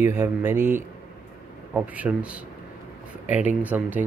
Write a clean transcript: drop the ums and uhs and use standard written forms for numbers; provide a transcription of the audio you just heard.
You have many options of adding something.